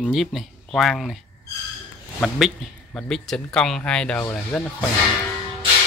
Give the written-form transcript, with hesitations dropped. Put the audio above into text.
Nhíp này, quang này, mặt bích này, mặt bích chấn cong hai đầu này rất là khỏe.